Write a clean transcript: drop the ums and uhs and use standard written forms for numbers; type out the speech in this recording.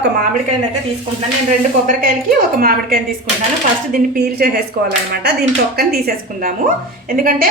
ఒక మామిడికాయని అయితే తీసుకుంటున్నాను. నేను 2 కొబ్బరికాయలకి ఒక మామిడికాయని తీసుకుంటున్నాను. ఫస్ట్ దీన్ని పీల్ చేసేసుకోవాలన్నమాట. దీని తొక్కని తీసేసుకుందాము, ఎందుకంటే